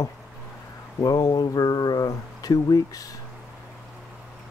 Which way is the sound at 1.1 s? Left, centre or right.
Left.